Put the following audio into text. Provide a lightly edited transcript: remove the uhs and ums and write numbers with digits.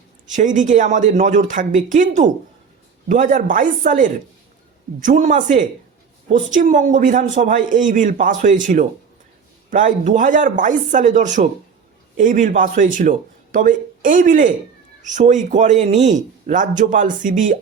সেই দিকে আমাদের নজর থাকবে। কিন্তু 2022 সালের জুন মাসে পশ্চিমবঙ্গ বিধানসভায় এই বিল পাস হয়েছিল। প্রায় 2022 সালে দর্শক এই বিল পাস হয়েছিল। তবে এই বিলে সই করেনি রাজ্যপাল সিবি।